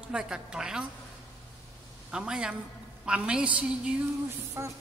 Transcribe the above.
Like a clown? Am I amazing you?